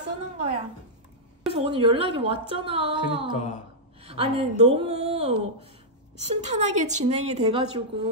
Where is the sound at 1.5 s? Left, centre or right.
Centre.